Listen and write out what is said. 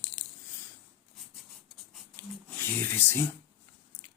ABC.